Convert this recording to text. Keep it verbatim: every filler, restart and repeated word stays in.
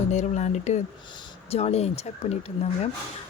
கொஞ்ச நேரம் விளையாண்டுட்டு ஜாலியாக என்ஜாய் பண்ணிகிட்டு இருந்தாங்க.